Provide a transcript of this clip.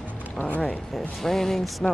All right, it's raining, snow.